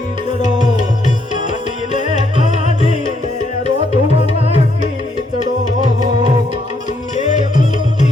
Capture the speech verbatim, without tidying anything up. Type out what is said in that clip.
ખીચડો. ખાંડી લે, ખાંડી લે રોધવાલા ખીચડો. ખાંડી રે.